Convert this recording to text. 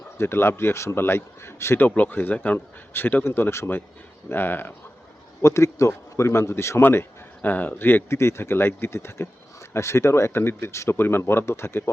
যেটা লাভ রিয়াকশন বা লাইক, সেটাও ব্লক হয়ে যায়। কারণ সেটাও কিন্তু অনেক সময় অতিরিক্ত পরিমাণ যদি সমানে রিয়্যাক্ট দিতেই থাকে, লাইক দিতেই থাকে, আর সেটারও একটা নির্দিষ্ট পরিমাণ বরাদ্দ থাকে।